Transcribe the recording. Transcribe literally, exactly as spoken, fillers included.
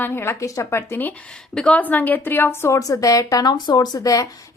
ನಾನು ಹೇಳಕ್ ಇಷ್ಟಪಡ್ತೀನಿ. Because ನಂಗೆ ತ್ರೀ ಆಫ್ ಸೋರ್ಡ್ಸ್ ಇದೆ, ಟೆನ್ ಆಫ್ ಸೋರ್ಡ್ಸ್ ಇದೆ.